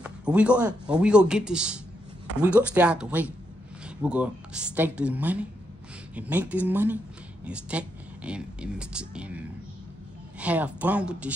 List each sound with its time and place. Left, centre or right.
0.0 s speech: centre